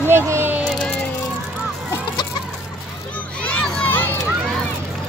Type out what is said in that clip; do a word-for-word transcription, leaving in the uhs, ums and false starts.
Yay!